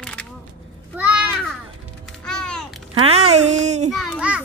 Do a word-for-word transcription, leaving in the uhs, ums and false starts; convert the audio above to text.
Wow. Hi.